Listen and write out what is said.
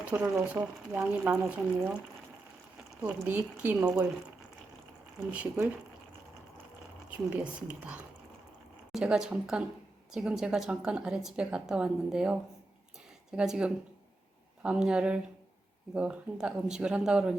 토를 넣어서 양이 많아졌네요. 또 4끼 먹을 음식을 준비했습니다. 지금 제가 잠깐 아랫집에 갔다 왔는데요. 제가 지금 밤야를 이거 한다, 음식을 한다 그러니까.